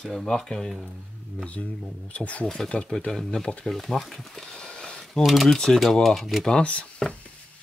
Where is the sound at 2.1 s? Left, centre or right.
Left.